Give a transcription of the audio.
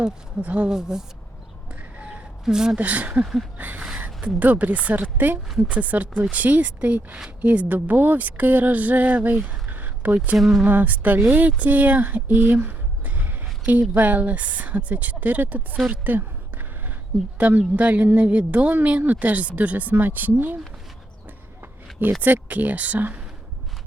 З голови. Надо ж. Тут добрі сорти. Це сорт лучистий, є дубовський рожевий, потім столетія і Велес. Оце чотири тут сорти. Там далі невідомі, ну теж дуже смачні. І це кеша.